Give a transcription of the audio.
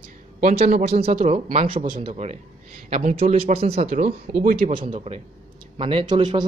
55% ছাত্র মাংস পছন্দ করে এবং 40% ছাত্র উভয়টি পছন্দ করে, মানে 40%